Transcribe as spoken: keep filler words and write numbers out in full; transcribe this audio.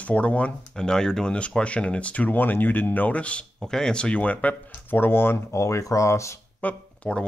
Four to one, and now you're doing this question and it's two to one and you didn't notice, okay? And so you went, four to one, all the way across, four to